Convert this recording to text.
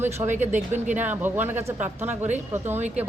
সবাইকে দেখবেন কিনা ভগবানের কাছে প্রার্থনা করি প্রতিমা ভৌমিককে।